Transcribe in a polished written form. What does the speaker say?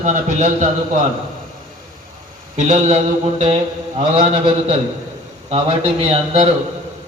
మన పిల్లలు చదువుకోవాలి. పిల్లలు చదువుకుంటే అవగాహన పెరుగుతుంది. కాబట్టి మీ అందరూ.